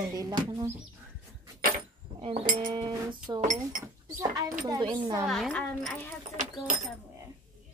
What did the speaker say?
Hindi lang, no? And then, so, So I'm done. Sunduin So namin. I have to go somewhere.